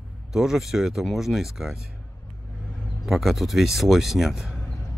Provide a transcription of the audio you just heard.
Тоже все это можно искать, пока тут весь слой снят.